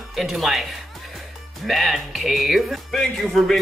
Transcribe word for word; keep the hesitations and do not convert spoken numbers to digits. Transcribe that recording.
Into my man cave. Thank you for being